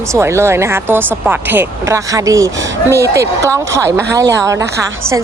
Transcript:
สวยเลยนะคะ ตัว Sportech ราคาดี มีติดกล้องถอยมาให้แล้วนะคะเซน